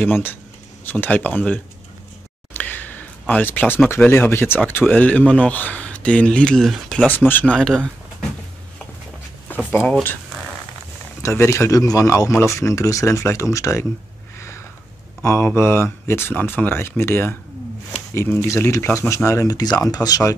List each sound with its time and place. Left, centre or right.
0.0 s speech: left
2.5 s a sound: left
4.1 s speech: left
4.9 s speech: left; by 7.1 s centre
7.1 s speech: left
7.5 s speech: centre
11.2 s speech: left
15.2 s speech: left